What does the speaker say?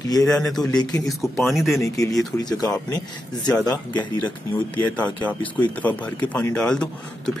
ये रहने दो, लेकिन इसको पानी देने के लिए थोड़ी जगह आपने ज़्यादा गहरी रखनी होती है ताकि आप इसको एक दफ़ा भर के पानी डाल दो तो।